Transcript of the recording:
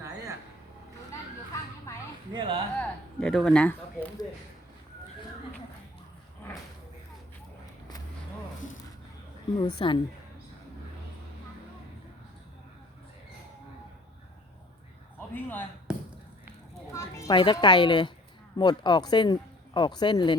ไหนอ่ะ เนี่ยเหรอ เดี๋ยวดูกันนะ ครับผมดิ มือสั่น ขอพิงหน่อย ไปตะไกลเลย หมดออกเส้นออกเส้นเลย